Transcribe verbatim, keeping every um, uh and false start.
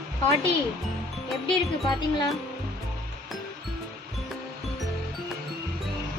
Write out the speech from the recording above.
பாட்டி, எப்படி இருக்கு பாத்தீங்களா?